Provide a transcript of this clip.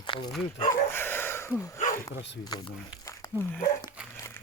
Положив так. Якраз світло думаю.